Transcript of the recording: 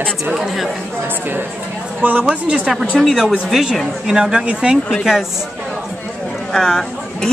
That's what can happen. That's good. Well, it wasn't just opportunity, though, it was vision, you know, don't you think? Because he